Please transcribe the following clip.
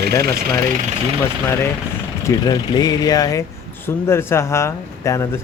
Garden असणार आहे, gym असणार आहे, children play area आहे सुंदरसा हा. त्यानंतर.